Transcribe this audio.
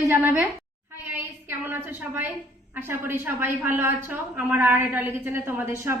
জানাবে। Hi guys, কেমন আছো সবাই? আশা করি সবাই ভালো আছো। আমার আর ডলি কিচেনে তোমাদের সব।